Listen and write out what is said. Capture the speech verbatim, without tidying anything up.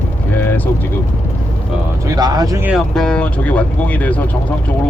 계속 지금 어, 저기 나중에 한번 저기 완공이 돼서 정상적으로.